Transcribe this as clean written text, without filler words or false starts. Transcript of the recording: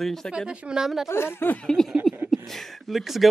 ታውቂያለሽ? ምናምን አልተባለም። ልክ ስገባ።